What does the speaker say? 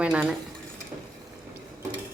நான்.